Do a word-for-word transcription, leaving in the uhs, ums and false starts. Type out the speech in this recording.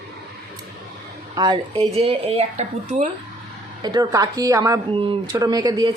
আর এই যে এই একটা পুতুল, এটা ওর কাকি আমার ছোটো মেয়েকে দিয়েছে।